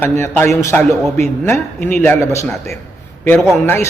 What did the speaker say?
Tayong saloobin na inilalabas natin. Pero kung ang nais